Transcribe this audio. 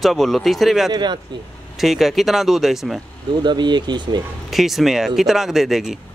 बोलो, तीसरे ब्यांत की। ठीक है, कितना दूध है इसमें? दूध अभी ये खीस में। खीस में है, कितना दे देगी?